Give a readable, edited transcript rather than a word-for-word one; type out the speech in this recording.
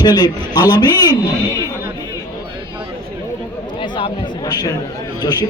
ফেলে আলামিন। জসিম।